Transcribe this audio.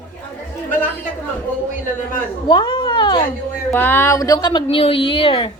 Malapit ako mag-uwi na naman. Wow! January. Wow, doon ka mag New Year.